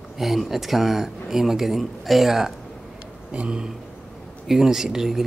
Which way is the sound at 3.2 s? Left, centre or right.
Right.